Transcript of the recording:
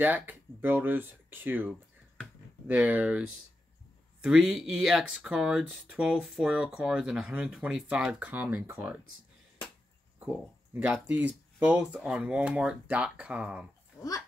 Deckbuilderz Cube. There's 3 EX cards, 12 foil cards, and 125 common cards. Cool. Got these both on Walmart.com.